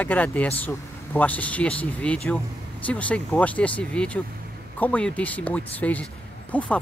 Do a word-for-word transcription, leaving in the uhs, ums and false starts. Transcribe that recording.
Agradeço por assistir esse vídeo. Se você gosta desse vídeo, como eu disse muitas vezes, por favor,